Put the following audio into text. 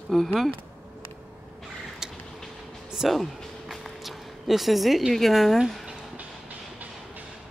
So, this is it, you guys.